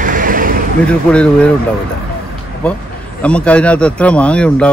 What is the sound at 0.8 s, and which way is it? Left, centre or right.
Speech, centre.